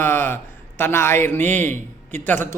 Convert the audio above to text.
tanah air ni. Kita satu.